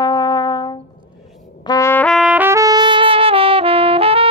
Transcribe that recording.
(no speech)